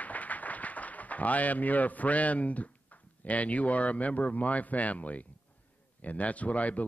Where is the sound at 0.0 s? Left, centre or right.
Left.